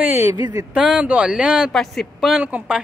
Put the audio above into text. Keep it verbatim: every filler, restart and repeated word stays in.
Visitando, olhando, participando, compartilhando.